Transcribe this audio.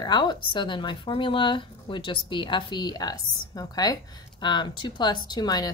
Out, so then my formula would just be FeS, okay? 2 plus, 2 minus.